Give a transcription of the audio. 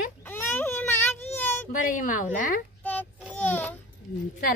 बरं, ही माऊला. चला.